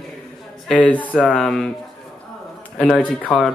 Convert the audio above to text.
Is an OT card.